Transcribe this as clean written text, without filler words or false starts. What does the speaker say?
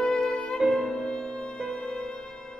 (no speech)